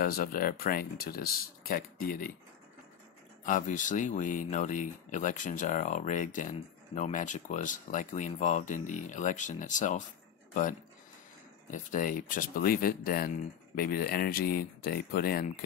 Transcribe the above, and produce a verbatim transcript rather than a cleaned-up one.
Of their praying to this Kek deity. Obviously, we know the elections are all rigged and no magic was likely involved in the election itself, but if they just believe it, then maybe the energy they put in could